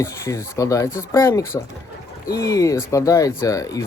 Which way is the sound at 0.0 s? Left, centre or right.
Centre.